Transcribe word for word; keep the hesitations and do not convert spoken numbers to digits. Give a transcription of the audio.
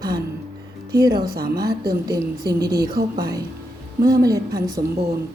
พันธุ์ที่เราสามารถเติมเต็มสิ่งดีๆเข้าไป เมื่อเมล็ดพันธุ์สมบูรณ์